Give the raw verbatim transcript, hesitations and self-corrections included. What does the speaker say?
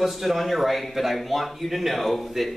Listed on your right, but I want you to know that.